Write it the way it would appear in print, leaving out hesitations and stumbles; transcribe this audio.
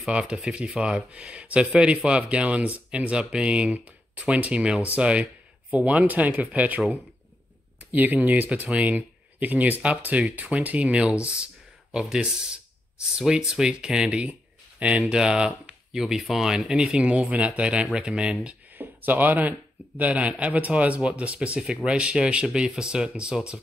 To 55. So 35 gallons ends up being 20 mil. So for one tank of petrol, you can use up to 20 mils of this sweet, sweet candy, and you'll be fine. Anything more than that, they don't recommend. So they don't advertise what the specific ratio should be for certain sorts of